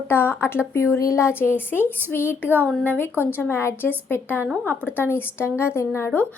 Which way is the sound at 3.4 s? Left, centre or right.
Left.